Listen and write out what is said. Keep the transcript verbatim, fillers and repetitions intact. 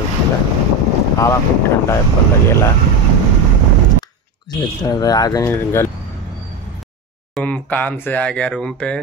हवा खूब ठंडा पर लगेला। आ गए रूम काम से आ गया रूम पे।